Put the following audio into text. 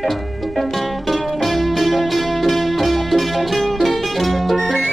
(no speech)